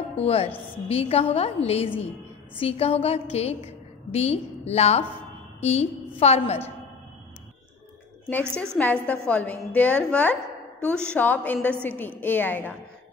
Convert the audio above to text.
Poor, B का होगा lazy, सी का होगा cake, D laugh, E farmer. Next is match the following. There were two shop in the city, A आएगा।